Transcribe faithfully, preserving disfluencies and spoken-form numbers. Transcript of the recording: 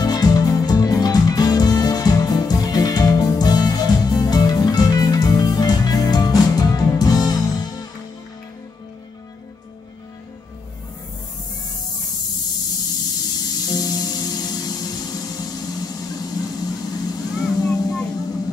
(no speech)